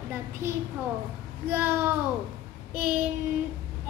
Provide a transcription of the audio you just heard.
The people go in.